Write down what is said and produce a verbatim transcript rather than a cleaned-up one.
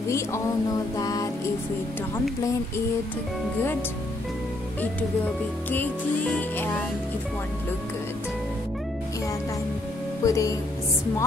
We all know that if we don't blend it good, it will be cakey and it won't look good. And I'm putting small.